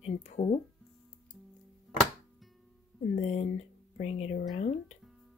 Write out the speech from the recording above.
and pull, and then bring it around.